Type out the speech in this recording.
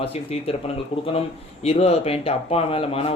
அவசியம் தீர்த்தர்ப்பணங்கள் கொடுக்கணும். 20வது பாயிண்ட், அப்பா மேலே மன